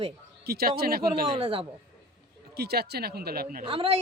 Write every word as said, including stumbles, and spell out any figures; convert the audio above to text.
কি চাচ্ছেন এখন তাহলে? উপর মহলে যাব। কি চাচ্ছেন এখন তাহলে আপনারা? আমরা।